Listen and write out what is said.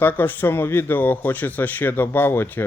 Також в цьому відео хочеться ще додати.